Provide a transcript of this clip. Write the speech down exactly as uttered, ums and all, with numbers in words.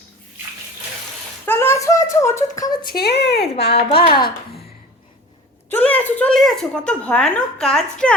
চলো, আছো আছো, ওষুধ খাওয়া শেষ বাবা, চলে আছো চলে আছো, কত ভয়ানক কাজটা।